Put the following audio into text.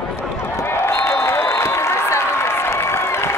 Number 7 just.